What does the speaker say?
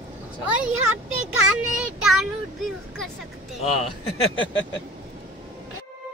और यहाँ पे गाने डाउनलोड भी कर सकते हैं। हाँ।